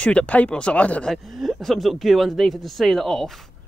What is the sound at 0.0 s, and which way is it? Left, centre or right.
Speech, centre.